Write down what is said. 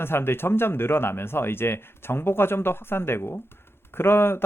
사람들이 점점 늘어나면서 이제 정보가 좀 더 확산되고 그러다.